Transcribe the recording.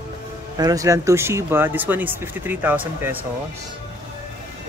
Meron silang Toshiba. This one is 53,000 pesos.